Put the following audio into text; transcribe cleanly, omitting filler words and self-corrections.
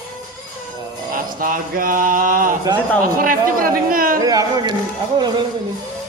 Astaga. Pasti tahu. Aku rapnya pernah dengar. Iya, aku gini. Aku udah bilang ini.